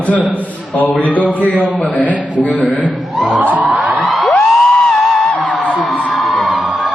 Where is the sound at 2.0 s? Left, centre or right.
Left.